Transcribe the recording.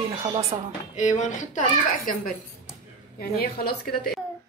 خلاص اهو. وهنحط عليها بقى الجمبري، يعني هي خلاص كده.